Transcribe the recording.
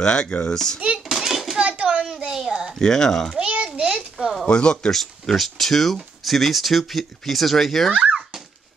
That goes. Did it got on there? Yeah. Where did it go? Well, look, there's two. See these two pieces right here? Ah!